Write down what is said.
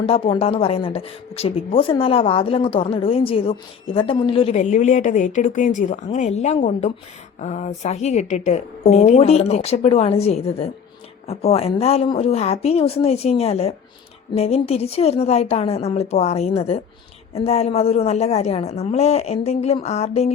പോണ്ടാന്ന് പറയുന്നുണ്ട്. പക്ഷേ big boss എന്നാൽ ആ വാതിലങ്ങ് തുറന്നിടുകയും ചെയ്തു. ഇവരുടെ മുന്നിലൊരു വെല്ലുവിളിയായിട്ട് അത് ഏറ്റെടുക്കുകയും ചെയ്തു. അങ്ങനെ എല്ലാം കൊണ്ടും സഹി കെട്ടിട്ട് ഓടി രക്ഷപ്പെടുകയാണ് ചെയ്തത്. അപ്പോൾ എന്തായാലും ഒരു ഹാപ്പി ന്യൂസ് എന്ന് വെച്ച് കഴിഞ്ഞാൽ നെവിൻ തിരിച്ചു വരുന്നതായിട്ടാണ് നമ്മളിപ്പോൾ അറിയുന്നത്. എന്തായാലും അതൊരു നല്ല കാര്യമാണ്. നമ്മളെ എന്തെങ്കിലും ആരുടെയെങ്കിലും